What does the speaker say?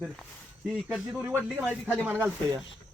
ती इकडची दोरी वाढली का नाही, ती खाली मान घालतोय या.